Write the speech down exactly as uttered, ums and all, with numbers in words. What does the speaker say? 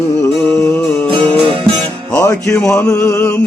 Hakim hanım.